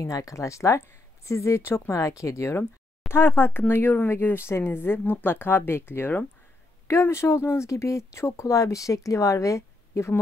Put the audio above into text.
Arkadaşlar. Sizleri çok merak ediyorum. Tarif hakkında yorum ve görüşlerinizi mutlaka bekliyorum. Görmüş olduğunuz gibi çok kolay bir şekli var ve yapımı